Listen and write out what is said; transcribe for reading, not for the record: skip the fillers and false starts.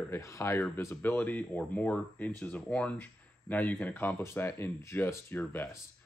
A higher visibility or more inches of orange. Now you can accomplish that in just your vest.